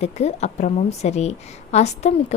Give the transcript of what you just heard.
அப்புறமும் சரி, அஸ்தமிக்க.